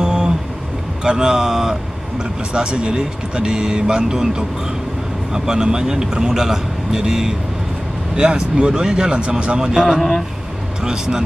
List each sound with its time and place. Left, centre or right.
0.0 s a sound: right
1.0 s speech: centre
2.5 s a man's voice: right
9.9 s a man's voice: centre
10.8 s speech: centre